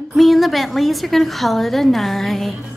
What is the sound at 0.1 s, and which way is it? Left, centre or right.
A woman's voice, centre.